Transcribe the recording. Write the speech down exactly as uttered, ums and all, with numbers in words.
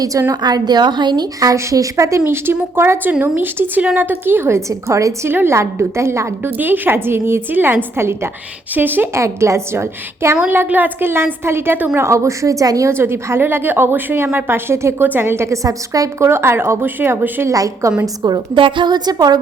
জন্য আর দেওয়া হয়নি। আর শেষ পাতে মিষ্টি মুখ করার জন্য মিষ্টি ছিল না তো কি হয়েছে, ঘরে ছিল লাড্ডু, তাই লাড্ডু দিয়েই সাজিয়ে নিয়েছি লাঞ্চ থালিটা। শেষে এক গ্লাস জল। কেমন লাগলো আজকের লাঞ্চ থালিটা তোমরা অবশ্যই জানিও। যদি ভালো লাগে অবশ্যই আমার পাশে থেকো, চ্যানেলটাকে সাবস্ক্রাইব করো আর অবশ্যই অবশ্যই লাইক কমেন্টস করো। দেখা হচ্ছে পরবর্তী।